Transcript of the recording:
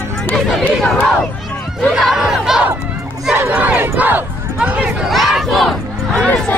Mr. Figaro, you got on the go. 700 go. I'm Mr. Radical. I'm Mr.